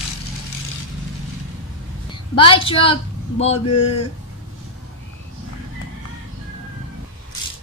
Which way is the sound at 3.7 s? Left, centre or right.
Left.